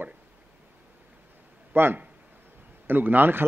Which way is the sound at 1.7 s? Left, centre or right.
Right.